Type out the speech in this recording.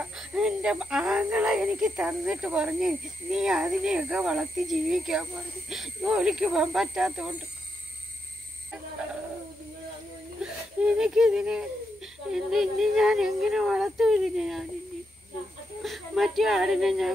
എന്റെ ആങ്ങളെ എനിക്ക് തന്നിട്ട് പറഞ്ഞ് നീ അതിനെയൊക്കെ വളർത്തി ജീവിക്കാൻ പറഞ്ഞു. ജോലിക്ക് പോകാൻ പറ്റാത്തതുകൊണ്ട് എനിക്കിതിനെ ഇനി ഞാൻ എങ്ങനെ വളർത്തും ഇതിനെ? ഞാനിനി മറ്റേ ആടിനെ ഞാൻ.